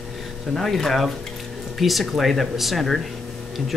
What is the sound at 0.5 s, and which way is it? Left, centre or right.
Speech, centre.